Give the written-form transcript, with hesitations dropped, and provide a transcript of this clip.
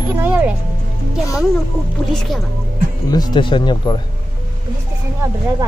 Kino yore. Ke mami no police ke ba? Police station nyap tore. Police station ya bera ga.